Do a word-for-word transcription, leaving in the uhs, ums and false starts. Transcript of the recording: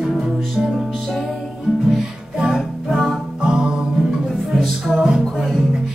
Shake that brought on the Frisco quake.